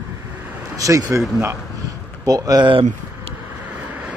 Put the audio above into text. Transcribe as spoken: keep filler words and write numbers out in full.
Seafood and that. But um,